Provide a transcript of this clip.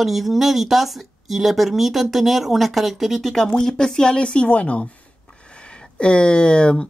Inéditas y le permiten tener unas características muy especiales y bueno.